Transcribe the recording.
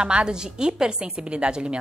Chamado de hipersensibilidade alimentar.